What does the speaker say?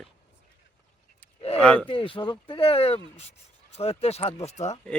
এই 23 শতক থেকে 6 থেকে 7 বস্তা।